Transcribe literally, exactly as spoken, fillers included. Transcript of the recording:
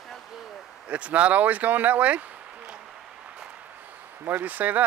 Not good. It's not always going that way? Yeah. Why do you say that?